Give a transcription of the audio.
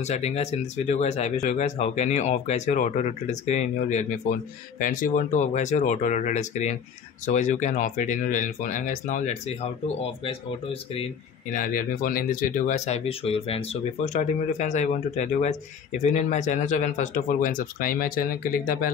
Setting guys, in this video guys I will show you guys how can you off guys your auto rotate screen in your Realme phone. Friends, you want to off guys your auto rotate screen, so guys you can off it in your Realme phone. And guys, now let's see how to off guys auto screen in our Realme phone. In this video guys I will show you friends. So before starting video friends, I want to tell you guys, if you're new in my channel, so then first of all go and subscribe my channel, click the bell.